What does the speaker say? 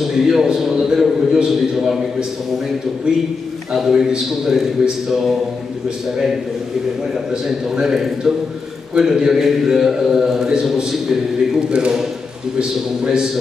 Dire, io sono davvero orgoglioso di trovarmi in questo momento qui a dover discutere di questo evento, perché per noi rappresenta un evento, quello di aver reso possibile il recupero di questo complesso.